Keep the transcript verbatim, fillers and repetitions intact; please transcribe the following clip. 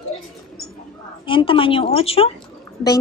En tamaño ocho,